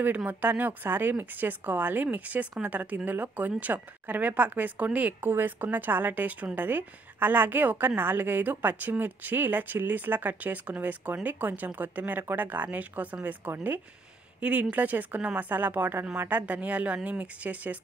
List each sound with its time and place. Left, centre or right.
0.0 s a woman's voice: right